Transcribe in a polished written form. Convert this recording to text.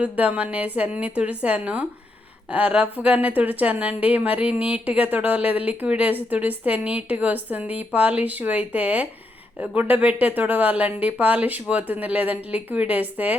తుడుద్దామనేసి అన్నీ తుడిశాను. రఫ్గానే తుడిచానండి, మరీ నీట్గా తుడవలేదు. లిక్విడ్ వేసి తుడిస్తే నీట్గా వస్తుంది. ఈ పాలిష్ అయితే గుడ్డ పెట్టే తుడవాలండి, పాలిష్ పోతుంది లేదంటే లిక్విడ్ వేస్తే.